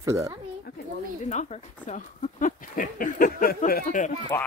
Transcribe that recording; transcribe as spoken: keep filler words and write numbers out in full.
For that. Okay, well, you didn't offer, so.